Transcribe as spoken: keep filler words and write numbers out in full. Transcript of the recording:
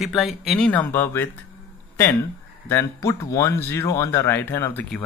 Multiply any number with ten, then put one zero on the right hand of the given.